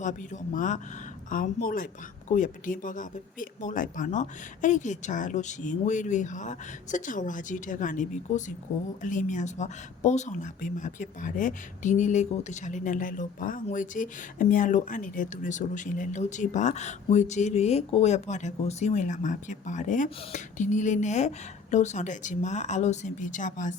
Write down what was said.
သွားပြီးတော့မှမှုတ်လိုက်ပါ။ကိုယ့်ရဲ့ပြတင်းပေါက်ကပဲဖြစ်မှုတ်လိုက်ပါနော်။အဲ့ဒီခေတ်ကြာလို့ရှိရင်ငွေတွေဟာစကြဝဠာကြီးထဲကနေပြီးကိုယ့်ဆီကိုအလျင်မြန်စွာပို့ဆောင်လာပေးမှာဖြစ်ပါတယ်။ဒီနည်းလေးကိုသေချာလေးနဲ့လိုက်လုပ်ပါ။ငွေကြေးအမြန်လိုအပ်နေတဲ့သူတွေဆိုလို့ရှိရင်လည်းလုပ်ကြည့်ပါ။ငွေကြေးတွေကိုယ့်ရဲ့ဘဝထဲကိုစီးဝင်လာမှာဖြစ်ပါတယ်။ဒီနည်းလေးနဲ့လုပ်ဆောင်တဲ့အချိန်မှာအားလုံးအဆင်ပြေကြပါ။